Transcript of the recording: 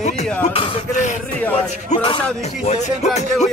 Que se cree Ría. Por allá dijiste, entra Diego.